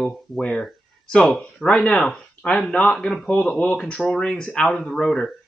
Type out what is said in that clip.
Wear. So right now, I am not going to pull the oil control rings out of the rotor.